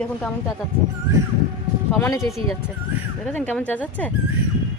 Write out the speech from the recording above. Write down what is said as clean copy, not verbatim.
দেখুন কেমন চেঁচাচ্ছে, সমানে চেঁচিয়ে যাচ্ছে। দেখেছেন কেমন চেঁচাচ্ছে?